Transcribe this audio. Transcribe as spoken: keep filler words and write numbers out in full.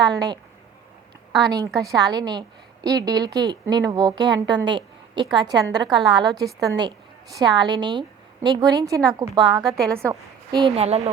శాలిని అని ఇంకా శాలిని ఈ డీల్కి నేను ఓకే అంటుంది. ఇక చంద్రకళ ఆలోచిస్తుంది, శాలిని నీ గురించి నాకు బాగా తెలుసు. ఈ నెలలో.